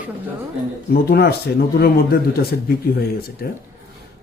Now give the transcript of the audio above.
নতুন আসছে, নতুনের মধ্যে দুটা সেট বিক্রি হয়ে গেছে এটা।